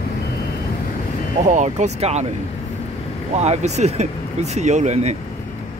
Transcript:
哦，Coast Guard 呢？哇，还不是游轮呢。